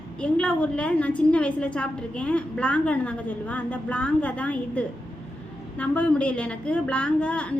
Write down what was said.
எங்களை ஊரில் நான் சின்ன வயசில் சாப்பிட்ருக்கேன், பிளாங்கான்னு நாங்கள் சொல்லுவோம். அந்த பிளாங்கா தான் இது. நம்பவே முடியல எனக்கு. பிளாங்கான்னு.